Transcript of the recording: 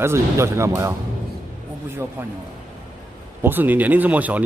孩子要钱干嘛呀？我不需要泡妞了。不是你年龄这么小，你。